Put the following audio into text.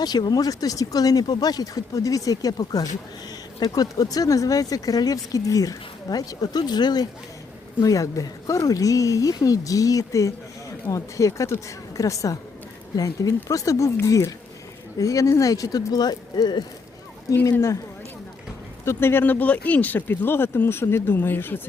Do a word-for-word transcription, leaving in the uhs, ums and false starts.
Бачив, а може, хтось ніколи не побачить, хоч подивіться, як я покажу. Так от, оце називається Королівський двір. Бач, отут жили, ну як би, королі, їхні діти. От, яка тут краса. Гляньте, він просто був двір. Я не знаю, чи тут була е, іменно. Тут, мабуть, була інша підлога, тому що не думаю, що це.